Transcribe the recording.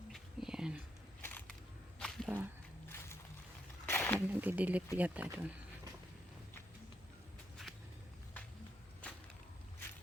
Yan. Ba? May nagdidilip yata doon.